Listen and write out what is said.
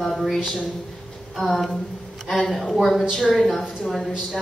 Collaboration, and were mature enough to understand.